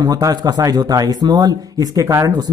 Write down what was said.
होता है उसका साइज होता है स्मॉल, इसके कारण उसमें।